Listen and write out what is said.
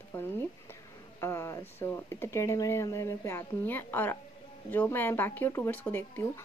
करूँगी। सो इतने टेढ़े मेढ़े नंबर मेरे को याद नहीं है। और जो मैं बाकी यूट्यूबर्स को देखती हूँ।